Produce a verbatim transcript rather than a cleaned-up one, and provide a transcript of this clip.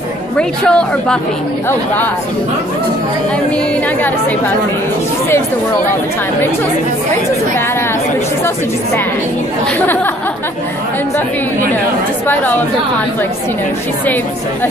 Rachel or Buffy? Oh, God. I mean, I gotta say Buffy. She saves the world all the time. Rachel's, Rachel's a badass, but she's also just bad. And Buffy, you know, despite all of her conflicts, you know, she saved a